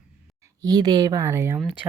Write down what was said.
ఈ దేవాలయం.